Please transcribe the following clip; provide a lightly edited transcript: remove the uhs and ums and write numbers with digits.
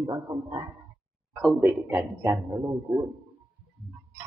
Con không tham, không bị cảnh trần nó lôi cuốn.